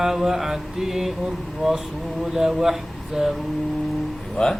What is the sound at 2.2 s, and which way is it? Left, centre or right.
Speech, centre.